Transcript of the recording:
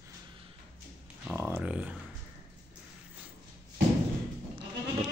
और।